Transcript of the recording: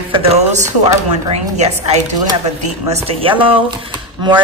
For those who are wondering, yes, I do have a deep mustard yellow, more.